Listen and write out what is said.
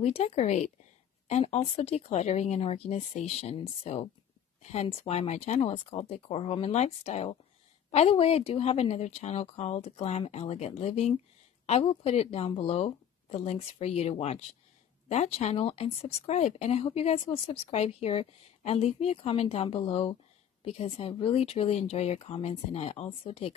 We decorate, and also decluttering and organization. So hence why my channel is called Decor Home and Lifestyle. By the way, I do have another channel called Glam Elegant Living. I will put it down below, the links for you to watch that channel and subscribe. And I hope you guys will subscribe here and leave me a comment down below, because I really truly enjoy your comments, and I also take